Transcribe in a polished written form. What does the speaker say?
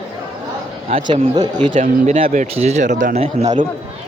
ആ ചെമ്പ് ഈ ചെമ്പിനെ അപേക്ഷിച്ച് ചെറുതാണ്. എന്നാലും.